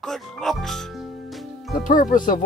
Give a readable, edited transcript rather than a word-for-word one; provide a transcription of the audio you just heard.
Good looks. The purpose of